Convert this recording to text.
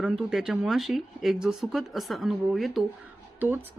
परंतु त्याच्या मुळाशी एक जो सुखद असा अनुभव येतो तोच.